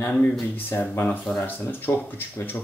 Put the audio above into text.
Önemli bir bilgisayar bana sorarsanız. Çok küçük ve çok